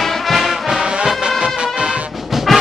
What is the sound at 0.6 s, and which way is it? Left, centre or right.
Music, right.